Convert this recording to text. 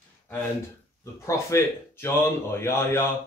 And the prophet John or Yahya.